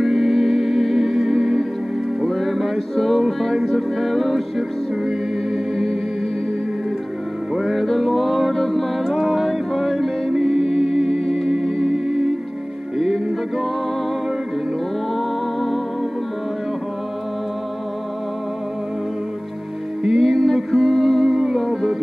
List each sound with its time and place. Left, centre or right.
0.0 s music: centre
7.5 s music: centre
7.8 s music: centre
15.1 s music: centre
20.1 s music: centre